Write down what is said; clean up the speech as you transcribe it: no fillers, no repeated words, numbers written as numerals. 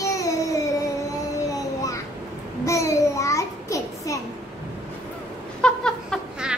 Blood Kitchen.